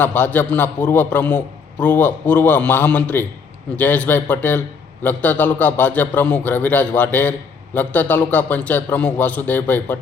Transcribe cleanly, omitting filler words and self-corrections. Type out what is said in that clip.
ભાજપના પૂર્વ પ્રમુખ, પૂર્વ મહામંત્રી જયેશભાઈ પટેલ, લખતર તાલુકા ભાજપ પ્રમુખ રવિરાજ વાઢેર, લખતર તાલુકા પંચાયત પ્રમુખ વાસુદેવભાઈ પટેલ.